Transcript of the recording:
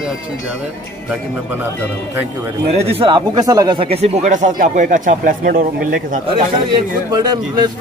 अच्छी जावे ताकि मैं बनाता रहूँ। Thank you very much. Naresh ji sir, आपको कैसा लगा सर, कैसी बुकेट साथ आपको एक अच्छा प्लेसमेंट और मिलने के साथ? अरे सर, ये खुद बड़े।